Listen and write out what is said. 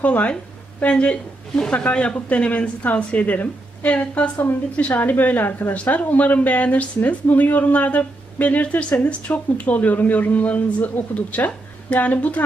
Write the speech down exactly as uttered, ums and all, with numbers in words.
Kolay. Bence mutlaka yapıp denemenizi tavsiye ederim. Evet, pastamın bitmiş hali böyle arkadaşlar. Umarım beğenirsiniz. Bunu yorumlarda belirtirseniz çok mutlu oluyorum yorumlarınızı okudukça. Yani bu tarz